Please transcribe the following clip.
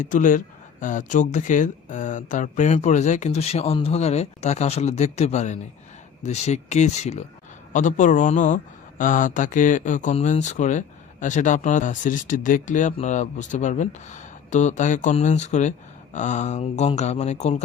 মিতুলের চোখ দেখে তার প্রেমে পড়ে যায়, কিন্তু সে অন্ধকারে তাকে আসলে দেখতে পারেনি যে সে কে ছিল। অতঃপর রণ তাকে কনভিন্স করে, সেটা আপনারা সিরিজটি দেখলে আপনারা বুঝতে পারবেন। তো তাকে কনভিন্স করে গঙ্গা মানে কলকাতা।